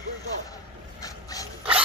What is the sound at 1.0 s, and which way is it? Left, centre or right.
Dog, centre.